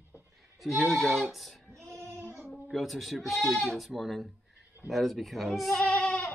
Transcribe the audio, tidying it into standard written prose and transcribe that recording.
So you hear the goats. Goats are super squeaky this morning. And that is because